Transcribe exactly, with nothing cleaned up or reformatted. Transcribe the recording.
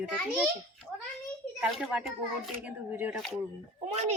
ঠিক আছে? কালকে বাটে গোবর দিয়ে কিন্তু ভিডিওটা করবো।